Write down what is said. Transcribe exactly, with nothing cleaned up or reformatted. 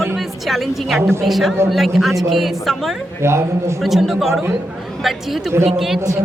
Always challenging একটা পেশা। Like আজকে সামার, প্রচণ্ড গরম, বাট যেহেতু ক্রিকেট।